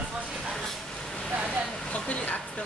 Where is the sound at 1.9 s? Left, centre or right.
Left.